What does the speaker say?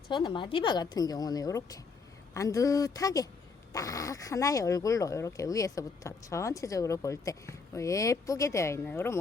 저는 마디바 같은 경우는 이렇게 반듯하게 딱 하나의 얼굴로 이렇게 위에서부터 전체적으로 볼 때 예쁘게 되어 있는 이런.